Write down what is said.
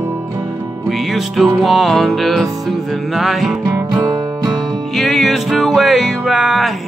We used to wander through the night. You used to wait right.